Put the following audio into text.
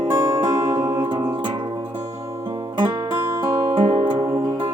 (no speech)